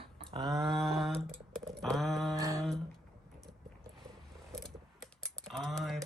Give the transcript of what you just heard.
아, 아, 아.